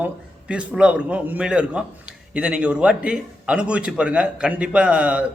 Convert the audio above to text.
பீஸ்ஃபுல்லாக இருக்கும், உண்மையிலே இருக்கும். இதை நீங்கள் ஒரு வாட்டி அனுபவித்து பாருங்கள். கண்டிப்பாக.